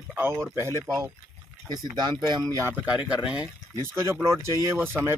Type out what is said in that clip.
आओ और पहले पाओ के सिद्धांत पे हम यहाँ पे कार्य कर रहे हैं। जिसको जो प्लॉट चाहिए वो समय।